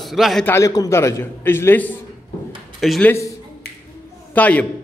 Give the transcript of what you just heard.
راحت عليكم درجة. اجلس اجلس. طيب.